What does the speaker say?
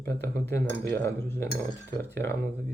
П'ята година, бо я дружину о 4 рано завіз.